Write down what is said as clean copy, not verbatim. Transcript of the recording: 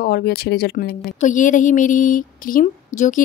और भी अच्छे रिजल्ट मिलेंगे। तो ये रही मेरी क्रीम जो कि